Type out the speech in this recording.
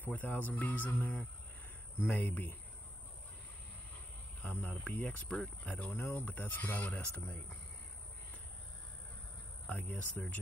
4,000 bees in there. Maybe. I'm not a bee expert. I don't know, but that's what I would estimate. I guess they're